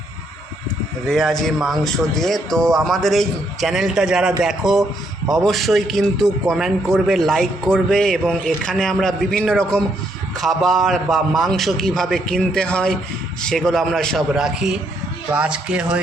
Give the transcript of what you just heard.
রেয়াজি মাংস দিয়ে। তো আমাদের এই চ্যানেলটা যারা দেখো অবশ্যই কিন্তু কমেন্ট করবে, লাইক করবে এবং এখানে আমরা বিভিন্ন রকম খাবার বা মাংস কিভাবে কিনতে হয় সেগুলো আমরা সব রাখি। তো আজকে হয়ে।